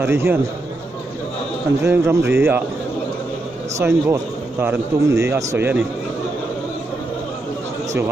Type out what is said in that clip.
Ri hian an veng ramri ah signboard tar an tum ni a sawi a ni.